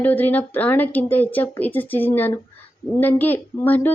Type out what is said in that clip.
ಮಂಡೋದ್ರಿನ ಪ್ರಾಣಕ್ಕಿಂತ ಹೆಚ್ಚಾಗಿ ಪ್ರೀತಿಸ್ತಿದ್ದೀನಿ ನಾನು. ನನಗೆ.